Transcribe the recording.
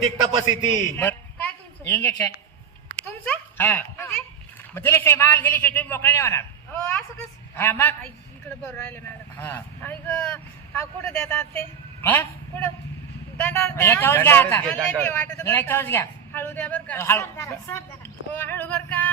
तपास ती. काय तुमचं? इंजेक्शन. तुमचं? हा. म्हणजे? मग दिल्याशिवाय माल दिल्याशिवाय तुम्ही मोकळे नाही होणार. हो, असं कसं? हा मग. आई, इकडे बरं राहिले मॅडम. हा. आई ग, हा कुठं देतात ते? हा? कुठं दंडावर द्या. याच्यावरच घ्या आता. मला लय वाटत बरं का. याच्यावरच घ्या. हळू द्या बरं का. हळू. हो, हळू बरं का.